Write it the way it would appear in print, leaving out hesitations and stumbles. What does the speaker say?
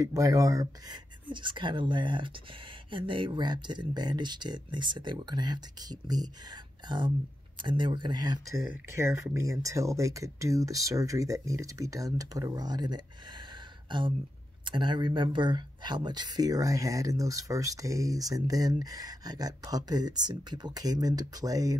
My arm. And they just kind of laughed. And they wrapped it and bandaged it. And they said they were going to have to keep me, and they were going to have to care for me until they could do the surgery that needed to be done to put a rod in it. And I remember how much fear I had in those first days. And then I got puppets and people came into play.